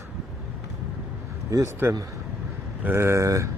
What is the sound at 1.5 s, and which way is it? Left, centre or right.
Speech, right.